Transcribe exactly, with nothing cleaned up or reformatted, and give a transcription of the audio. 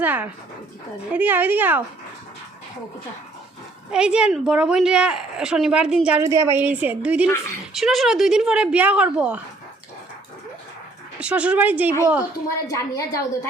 এদিকে আও, এদিকে আও। এই যে বড় বোনরা শনিবার দিন ঝাড়ু দিয়া বাইরেছে, দুই দিন, শুনো শুনো, দুই দিন পরে বিয়া করব, শ্বশুর বাড়ি যাইব। তোমার জানিয়া যাও।